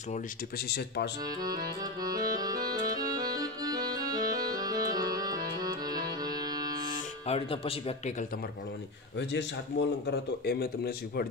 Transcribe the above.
Slow લીસ્ટી, પછી સહેજ pass. આ રીતના પછી પ્રેક્ટિકલ તમારે પાડવાની. હવે જે સાતમો અલંકાર હતો એ મેં તમને શીખવાડી.